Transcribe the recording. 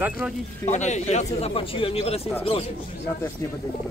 Zagrodzić czy Panie, ja se zapłaciłem, nie będę sobie zgrodził. Ja też nie będę.